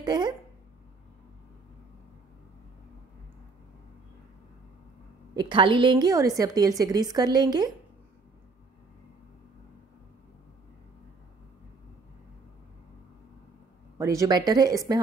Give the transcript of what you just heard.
हैं। एक थाली लेंगे और इसे अब तेल से ग्रीस कर लेंगे। और ये जो बैटर है इसमें